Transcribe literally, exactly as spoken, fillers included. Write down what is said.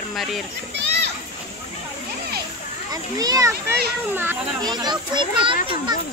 மாதிரி இருக்கு.